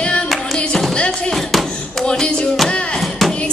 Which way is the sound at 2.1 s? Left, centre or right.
Centre.